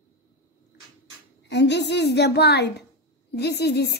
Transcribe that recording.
And this is the bulb. This is the